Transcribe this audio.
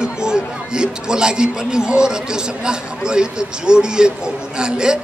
को हितको लागि पनि हो र त्योसँग हाम्रो हित जोडिएको हुनाले।